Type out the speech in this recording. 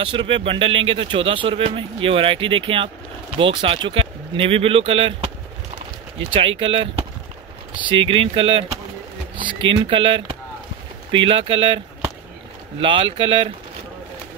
10 रुपये बंडल लेंगे तो 1400 रुपये में। ये वैरायटी देखें आप, बॉक्स आ चुका है। Navy blue colour, ये चाई colour, sea green colour, skin colour, पीला कलर, लाल कलर।